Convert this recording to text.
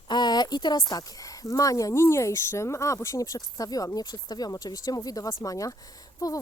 I teraz tak, Mania niniejszym, a bo się nie przedstawiłam oczywiście, mówi do Was Mania,